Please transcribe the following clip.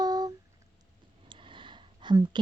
함께.